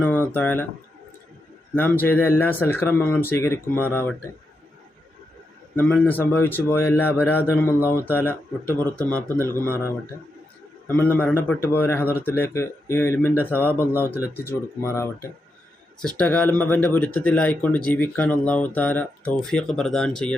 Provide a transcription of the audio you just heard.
തആല നാം ചെയ്ത എല്ലാ സൽക്കർമ്മങ്ങളും സ്വീകരിക്കുമാറാവട്ടെ. നമ്മളിൽ നിന്ന് സംഭവിച്ചു പോയ എല്ലാ അപരാധങ്ങളും അല്ലാഹു തആല വിട്ടുപുറത്ത് മാപ്പ് നൽകുമാറാവട്ടെ. നമ്മളിൽ നിന്ന് മരണപ്പെട്ടു പോയ ഹദറത്തിലേക്ക് ഈ ഇൽമിന്റെ സവാബ് അല്ലാഹു തആല എത്തിച്ചു കൊടുക്കുമാറാവട്ടെ. ശിഷ്ടകാലം അവന്റെ പൊരുത്തത്തിലായിക്കൊണ്ട് ജീവിക്കാൻ അല്ലാഹു തആല തൗഫീഖ് പ്രദാനം ചെയ്യട്ടെ.